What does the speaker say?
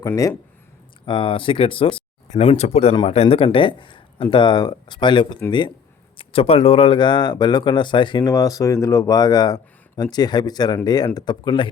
కొన్ని సీక్రెట్స్ ఏమైనా చెప్పకూడదు అనమాట, ఎందుకంటే అంత స్పాయిల్ అయిపోతుంది. చెప్పాలంటే ఓవరాల్గా బెల్లంకొండ సాయి శ్రీనివాస్ ఇందులో బాగా మంచి హైప్ ఇచ్చారండి. అంటే తప్పకుండా.